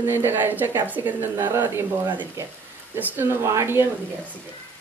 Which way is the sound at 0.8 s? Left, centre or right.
Right.